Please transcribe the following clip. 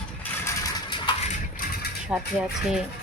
সাথে আছে।